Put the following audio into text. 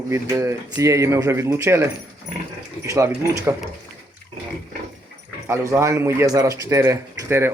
Від цієї ми вже відлучили. Пішла відлучка. Але в загальному є зараз 4.